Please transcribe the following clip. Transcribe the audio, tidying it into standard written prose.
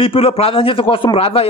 టీడీపీలో ప్రాధాన్యత కోసం రాధా.